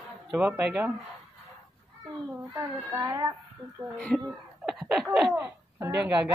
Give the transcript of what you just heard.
Coba pegang. Ntar galak kayak gitu. Kan dia nggak.